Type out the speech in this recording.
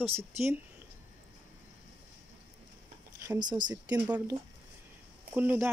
65، 65 برضو. كله ده.